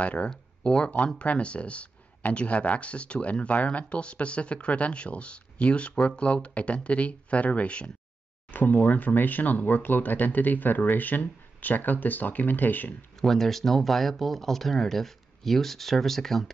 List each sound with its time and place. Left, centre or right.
0.0 s speech: left
8.5 s speech: left
13.1 s speech: centre